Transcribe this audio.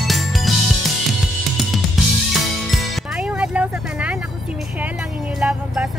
Maayong adlaw sa tanan, ako si Michelle, ang inyong love ambassador.